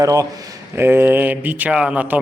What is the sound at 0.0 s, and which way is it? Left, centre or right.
Speech, right.